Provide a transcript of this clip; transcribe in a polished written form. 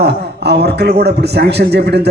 ఆ వర్కులు కూడా ఇప్పుడు శాంక్షన్ చేయడం.